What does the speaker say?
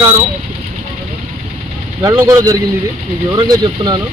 వెళ్ళడం కూడా జరిగింది. ఇది మీకు వివరంగా చెప్తున్నాను.